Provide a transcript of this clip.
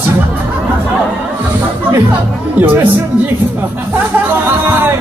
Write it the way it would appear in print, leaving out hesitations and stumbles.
这是米可。